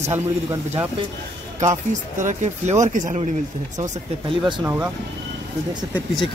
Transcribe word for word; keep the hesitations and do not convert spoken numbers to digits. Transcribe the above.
झालमुड़ी की दुकान पे, जहाँ पे काफ़ी तरह के फ्लेवर के झालमुड़ी मिलते हैं। समझ सकते हैं, पहली बार सुना होगा। तो देख सकते हैं पीछे।